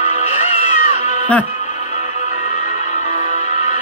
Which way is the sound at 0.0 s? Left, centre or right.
Left.